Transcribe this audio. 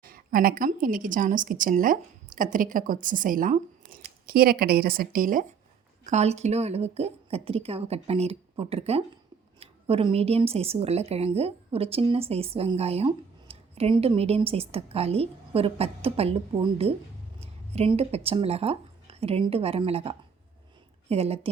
வணக்கம். இன்றைக்கி ஜானூஸ் கிச்சனில் கத்திரிக்காய் கொத்து செய்யலாம். கீரை கடையிற சட்டியில் 1/4 கிலோ அளவுக்கு கத்திரிக்காவை கட் பண்ணி போட்டிருக்கேன். ஒரு மீடியம் சைஸ் உருளைக்கிழங்கு, ஒரு சின்ன சைஸ் வெங்காயம், 2 மீடியம் சைஸ் தக்காளி, ஒரு 10 பல்லு பூண்டு, 2 பச்சை மிளகாய், 2 வரமிளகாய், இதெல்லாத்தையும்.